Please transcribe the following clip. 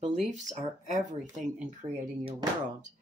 Beliefs are everything in creating your world.